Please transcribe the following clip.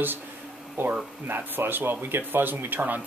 Or not fuzz, well, we get fuzz when we turn on